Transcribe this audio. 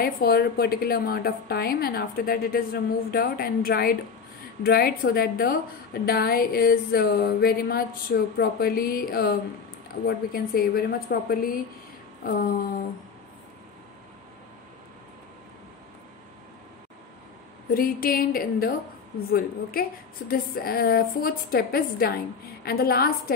For a particular amount of time, and after that it is removed out and dried so that the dye is very much properly, what we can say, very much properly retained in the wool. Okay, so this fourth step is dyeing, and the last step